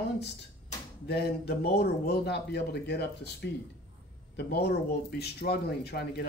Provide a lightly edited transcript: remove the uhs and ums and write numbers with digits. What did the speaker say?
Then the motor will not be able to get up to speed. The motor will be struggling trying to get